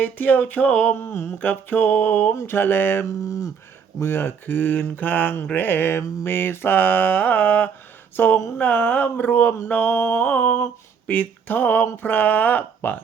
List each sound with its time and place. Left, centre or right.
0.0 s a sound: left
0.9 s a sound: left
1.4 s mantra: left
2.3 s a sound: left
2.6 s mantra: left
3.1 s speech: left
4.0 s mantra: left
5.5 s mantra: left
8.1 s speech: left
8.5 s mantra: left
11.0 s speech: left
12.0 s a sound: left